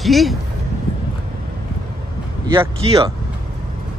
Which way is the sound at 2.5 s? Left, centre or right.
Centre.